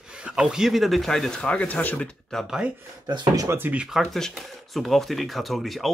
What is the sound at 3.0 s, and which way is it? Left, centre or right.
Speech, right.